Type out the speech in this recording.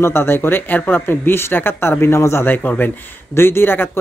আদায় করে এরপর আপনি 20 রাকাত তারাবির নামাজ আদায় করবেন। দুই দুই রাকাত।